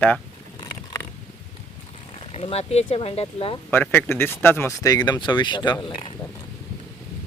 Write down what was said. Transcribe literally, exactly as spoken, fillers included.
आणि मातीच्या भांड्यातला परफेक्ट दिसताच मस्त, एकदम चविष्ट. कसा लागता.